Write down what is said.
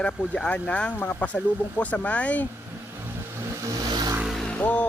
Po dyan ng mga pasalubong po sa may. Oh,